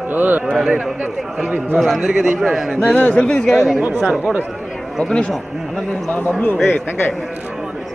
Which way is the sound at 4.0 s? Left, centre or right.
Centre.